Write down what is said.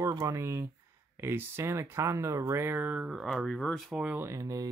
Bunny, a Sandaconda rare reverse foil, and a